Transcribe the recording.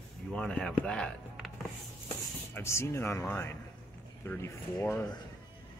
You want to have that. I've seen it online. 34.